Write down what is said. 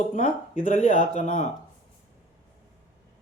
ಸೊಪ್ಪನ್ನ ಇದರಲ್ಲಿ ಹಾಕೋಣ.